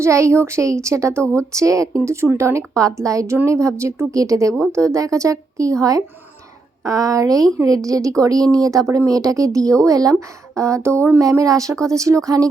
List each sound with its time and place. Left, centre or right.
0.0 s a woman's voice: right
2.0 s a woman's voice: right
3.4 s a woman's voice: right
11.2 s a woman's voice: right